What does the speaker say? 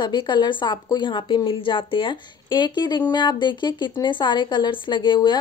सभी कलर्स आपको यहाँ पे मिल जाते हैं। एक ही रिंग में आप देखिए कितने सारे कलर्स लगे हुए हैं।